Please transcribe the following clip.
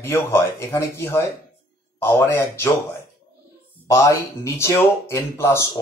বিয়োগ হয়, এখানে কি হয়? পাওয়ারে এক যোগ হয়, বাই নিচেও এন প্লাস।